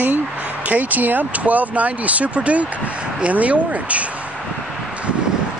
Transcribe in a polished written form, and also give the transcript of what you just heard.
KTM 1290 Super Duke in the orange.